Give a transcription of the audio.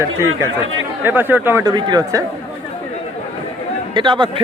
ঠিক আছে। এপাশেও টমেটো বিক্রি হচ্ছে। এটা আবার।